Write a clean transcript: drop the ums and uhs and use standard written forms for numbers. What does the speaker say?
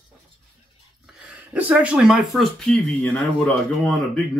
It's actually my first Peavey, and I would go on a big